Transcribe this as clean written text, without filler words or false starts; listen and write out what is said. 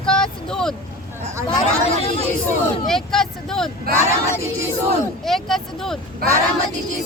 एकच धून, एकच धून, एकच धून. बारामतीची.